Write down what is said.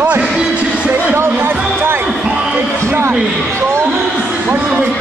Stay low, nice and tight. Take your shot. Control.